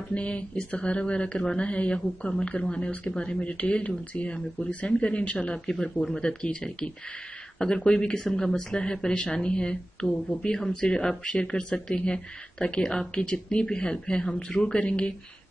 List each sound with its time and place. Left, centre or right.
0.1 s speech: left